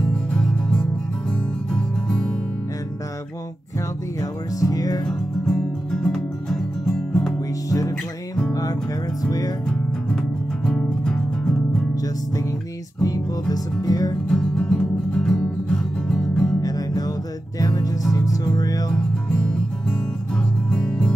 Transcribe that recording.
And I won't count the hours here. We shouldn't blame our parents, we're just thinking these people disappear. And I know the damages seem so real.